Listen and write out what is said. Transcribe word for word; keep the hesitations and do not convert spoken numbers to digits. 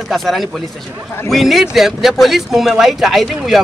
Kasarani Police Station. We need them. The police mumewaita. I think we have.